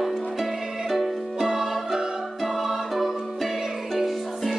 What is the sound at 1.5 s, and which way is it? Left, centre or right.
Music, centre.